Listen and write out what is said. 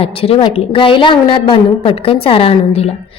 आश्चर्य वाटले. गाईला अंगणात बांधून पटकन चारा आणून दिला.